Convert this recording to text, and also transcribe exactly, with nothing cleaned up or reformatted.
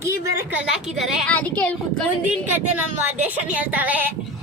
Key ಬೇರೆ ಕಲ್ಲಾಕಿದ್ದಾರೆ. ಅದಕ್ಕೆ ಇಲ್ಲಿ ಕುತ್ಕೊಂಡು. ಮುಂದಿನ ಕತೆ ನಮ್ಮ ದೇಶನ ಹೇಳ್ತಾಳೆ.